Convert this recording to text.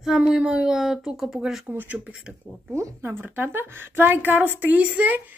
Само има тук погрешка му счупих стъклото на вратата. Това е Икарус 30.